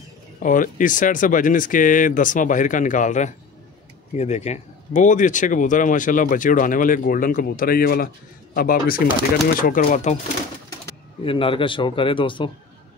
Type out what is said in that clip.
और इस साइड से भाईजान इसके 10वां बाहर का निकाल रहा है। ये देखें, बहुत ही अच्छे कबूतर है माशाल्लाह, बच्चे उड़ाने वाले गोल्डन कबूतर है ये वाला। अब आपको इसकी मादी का भी मैं शौक करवाता हूँ। ये नर का शौक करे दोस्तों।